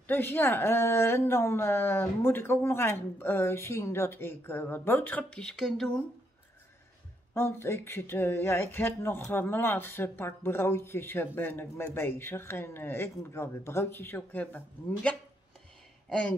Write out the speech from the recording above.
Dus ja, en dan moet ik ook nog eigenlijk zien dat ik wat boodschapjes kan doen. Want ik zit, ja, ik heb nog mijn laatste pak broodjes ben ik mee bezig. En ik moet wel weer broodjes ook hebben. Ja. En